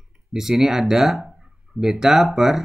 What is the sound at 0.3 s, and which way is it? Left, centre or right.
Speech, centre.